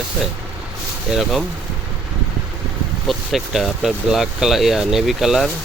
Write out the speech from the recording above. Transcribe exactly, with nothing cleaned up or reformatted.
আছে? এরকম প্রত্যেকটা আপনার ব্ল্যাক কালার, ইয়া নেভি কালার।